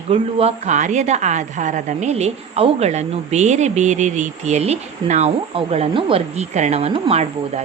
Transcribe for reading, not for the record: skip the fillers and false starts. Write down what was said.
ಕೈಗೊಳ್ಳುವ ಕಾರ್ಯದ ಆಧಾರದ ಮೇಲೆ ಅವುಗಳನ್ನು ಬೇರೆ ಬೇರೆ ರೀತಿಯಲ್ಲಿ ನಾವು ಅವುಗಳನ್ನು ವರ್ಗೀಕರಣವನ್ನು ಮಾಡ್ಬೋದಾಗಿದೆ.